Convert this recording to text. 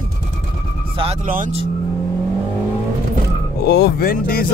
साथ लॉन्च। ओ Vin Diesel.